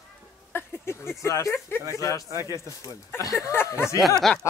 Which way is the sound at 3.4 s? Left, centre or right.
Left.